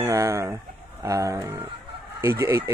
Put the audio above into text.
AG8.